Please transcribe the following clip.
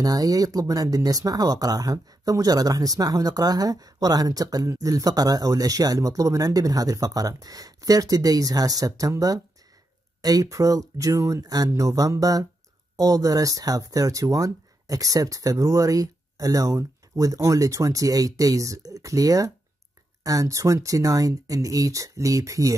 يطلب من عندي أن نسمعها وأقراها، فمجرد راح نسمعها ونقراها وراح ننتقل للفقرة أو الأشياء اللي مطلوبة من عندي من هذه الفقرة. 30 days has September, April, June and November. All the rest have 31 except February alone with only 28 days clear and 29 in each leap year.